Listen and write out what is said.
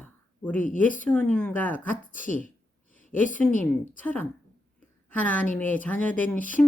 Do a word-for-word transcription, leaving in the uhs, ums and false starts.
우리 예수님과 같이 예수님처럼 하나님의 자녀된 신.